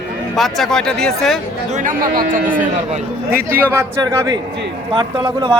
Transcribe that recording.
বাচ্চা কয়টা দিয়েছে? 2 নাম্বার বাচ্চা দিছে এবার ভাই। দ্বিতীয় বাচ্চার গাভী। জি। বাটতলাগুলো।